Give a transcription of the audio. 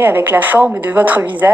Avec la forme de votre visage.